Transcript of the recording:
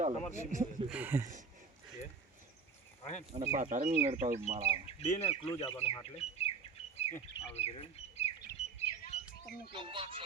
અને પાછા લડતા હોય મારા. બે ને ક્લોઝ આવવાનું હાટલે આવે છે. રેડી?